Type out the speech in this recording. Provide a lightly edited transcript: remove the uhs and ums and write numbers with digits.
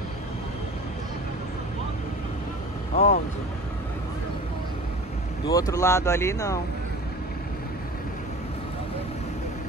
Onde? Do outro lado ali, não.